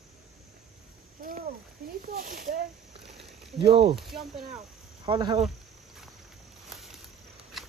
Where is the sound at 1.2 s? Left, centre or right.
Right.